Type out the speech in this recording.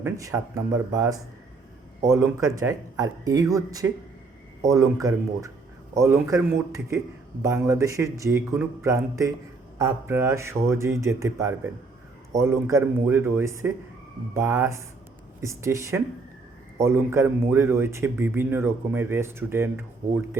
7 নম্বর বাস অলংকার যায়। আর এই হচ্ছে অলংকার মোড়। অলংকার মোড় থেকে বাংলাদেশের যে কোনো প্রান্তে আপনারা সহজেই যেতে পারবেন। অলংকার মোড়ে রয়েছে বাস স্টেশন। অলংকার মোড়ে রয়েছে বিভিন্ন রকমের রেস্টুরেন্ট, হোটেল।